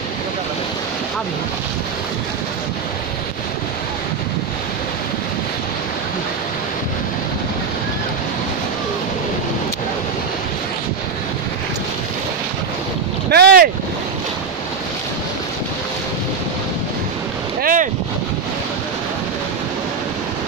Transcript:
Habis. Hei! Hei!